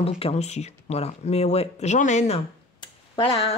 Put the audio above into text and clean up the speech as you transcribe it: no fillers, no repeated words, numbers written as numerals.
Bouquin aussi, voilà. Mais ouais, j'emmène. Voilà.